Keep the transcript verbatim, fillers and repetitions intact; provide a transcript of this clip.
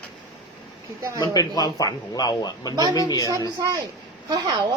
คิดยังไง มันเป็นความฝันของเราอ่ะ มัน ไม่ ยังไม่มี ไม่ใช่ไม่ใช่เขาหาว่า